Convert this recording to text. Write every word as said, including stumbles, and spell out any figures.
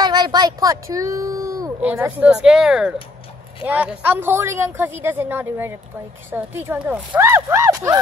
Ride a bike part two. And I'm still scared. Yeah, just... I'm holding him because he doesn't know how to ride a bike. So three, two, one, go.